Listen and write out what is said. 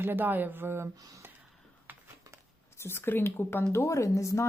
Заглядає в цю скриньку Пандори, не знаю.